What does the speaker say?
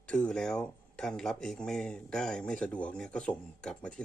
ทื่อแล้วท่านรับเองไม่ได้ไม่สะดวกเนี่ยก็ส่งกลับมาที่